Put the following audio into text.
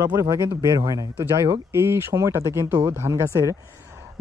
পুরোপুরিভাবে কিন্তু বের হয় নাই। তো যাই হোক, এই সময়টাতে কিন্তু ধান গাছের